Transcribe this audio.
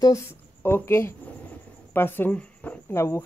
O que pasen la aguja.